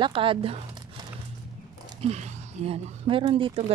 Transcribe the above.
Lakad. Ayan. Meron dito.